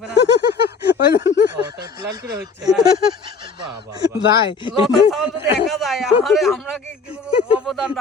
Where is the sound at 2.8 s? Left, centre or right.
Centre.